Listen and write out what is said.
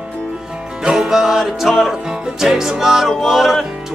Nobody taught her it takes a lot of water to